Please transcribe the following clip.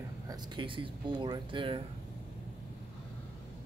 That's Casey's bull right there.